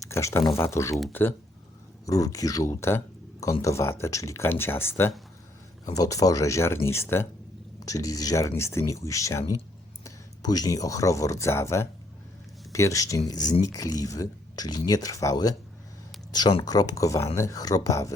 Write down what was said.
Kasztanowato-żółty, rurki żółte, kątowate, czyli kanciaste, w otworze ziarniste, czyli z ziarnistymi ujściami, później ochrowo-rdzawe, pierścień znikliwy, czyli nietrwały, trzon kropkowany, chropawy.